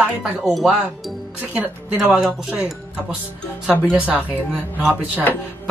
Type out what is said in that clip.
Akin taga-OWWA. Kasi tinawagan ko siya eh. Tapos sabi niya sa akin, lumapit siya.